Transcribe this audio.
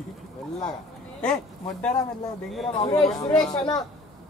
మెల్లగా. ఏ మొడ్డరా మెల్లగా దెంగురా బాబు. సురేష్ అన్న.